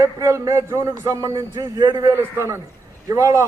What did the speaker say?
April, మే, జూన్కు సంబంధించి 7,000 ఇస్తానని ఇవాళ.